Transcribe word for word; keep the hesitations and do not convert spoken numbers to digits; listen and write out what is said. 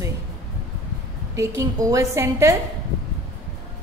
Way. Taking O as center.